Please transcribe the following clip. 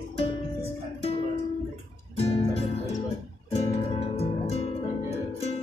(no speech)